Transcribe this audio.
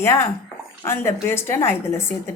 இல்லையா, அந்த பேஸ்ட்டை நான் இதில் சேர்த்துட்டேன்.